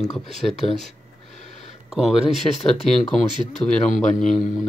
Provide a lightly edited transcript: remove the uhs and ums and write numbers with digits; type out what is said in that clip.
5 pesetas. Como veréis, esta tien como si tuviera un bañín, una